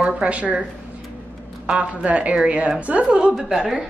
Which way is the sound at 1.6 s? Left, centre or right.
Right.